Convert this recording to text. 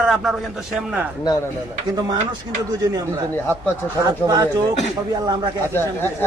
আপনার ওজন তো সেম না। না না না না, কিন্তু মানুষ কিন্তু দুজনই আমরা। দুজনই, হাত পা সমান সমান, হাত পা চোখ সবই আল্লাহ আমরা। আচ্ছা।